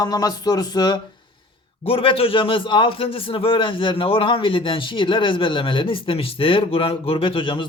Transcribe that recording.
Tamamlaması sorusu. Gurbet hocamız 6. sınıf öğrencilerine Orhan Veli'den şiirler ezberlemelerini istemiştir. Gurbet hocamız.